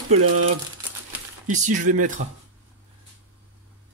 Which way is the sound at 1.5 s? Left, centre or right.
Right.